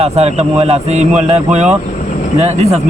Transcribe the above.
আছে, আর একটা মোবাইল আছে, এই মোবাইলটা কইও যে রিচার্জ।